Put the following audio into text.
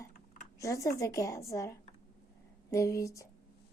Що це таке зараз? Дивіться.